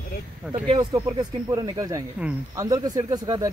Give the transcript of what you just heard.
तब क्या है, उसके ऊपर के स्किन पूरा निकल जाएंगे, अंदर के सीड का सुखा।